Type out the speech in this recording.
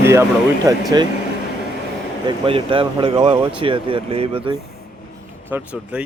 એ આપણે ઉઠા જ છે. એક બાજુ ટાઈમ થોડીક હવા ઓછી હતી એટલે એ બધું સટસુટ થઈ.